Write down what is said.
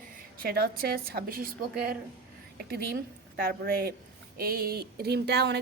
সেটা হচ্ছে 26 স্পোকের একটি রিম। তারপরে এই রিমটা অনেক।